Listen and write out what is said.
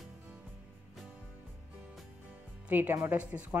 3 tomatoes తీసుకొని.